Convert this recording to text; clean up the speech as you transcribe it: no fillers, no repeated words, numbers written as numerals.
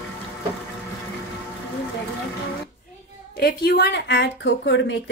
If you want to add cocoa to make